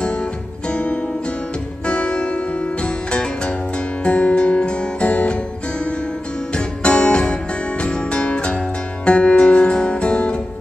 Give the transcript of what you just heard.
(no speech)